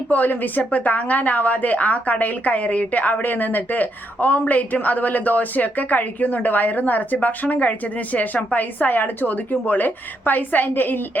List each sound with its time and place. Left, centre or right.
0.1 s a woman's voice: left